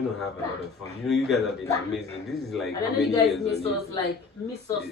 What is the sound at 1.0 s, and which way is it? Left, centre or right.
A man's voice, centre.